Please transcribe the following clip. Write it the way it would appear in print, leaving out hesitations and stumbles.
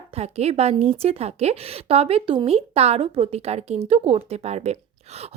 থাকে বা নিচে থাকে, তবে তুমি তারও প্রতিকার কিন্তু করতে পারবে।